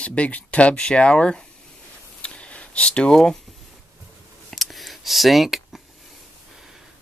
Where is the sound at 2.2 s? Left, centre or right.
Centre.